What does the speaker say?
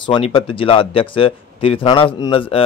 सोनीपत जिला अध्यक्ष तीर्थराणा।